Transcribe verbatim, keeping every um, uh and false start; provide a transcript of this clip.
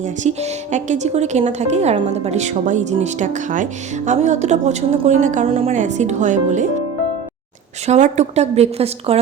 আসি। এক কেজি করে কেনা থাকে আর আমাদের বাড়ির সবাই এই জিনিসটা খায়। আমি অতটা পছন্দ করি না, কারণ আমার অ্যাসিড হয় বলে। সবার টুকটাক ব্রেকফাস্ট করা।